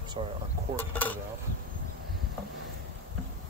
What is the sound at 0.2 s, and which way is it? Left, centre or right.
Speech, right.